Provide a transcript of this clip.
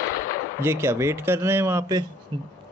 ये क्या वेट कर रहे हैं वहाँ पे?